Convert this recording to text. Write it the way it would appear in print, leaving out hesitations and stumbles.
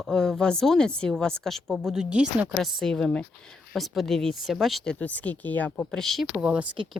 Вазони ці у вас кашпо будуть дійсно красивими. Ось подивіться, бачите, тут скільки я поприщіпувала, скільки.